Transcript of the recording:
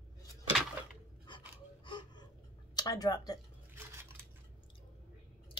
I dropped it.